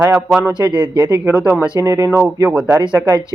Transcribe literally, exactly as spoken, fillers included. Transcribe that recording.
આપવાનો છે, જેથી ખેડૂતો મશીનરીનો ઉપયોગ વધારી શકાય છે.